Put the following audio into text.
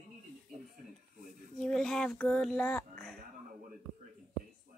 You will have good luck.